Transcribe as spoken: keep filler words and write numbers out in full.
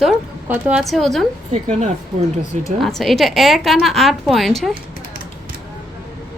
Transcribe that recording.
কত আছে ওজন? এখানে আট পয়েন্ট আছে এটা। আচ্ছা, এটা এক আনা আট পয়েন্ট। হ্যাঁ।